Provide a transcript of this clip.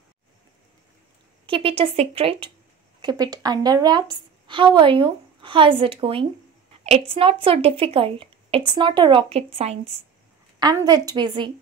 Keep it a secret. Keep it under wraps. How are you? How is it going? It's not so difficult. It's not a rocket science. I'm a bit busy.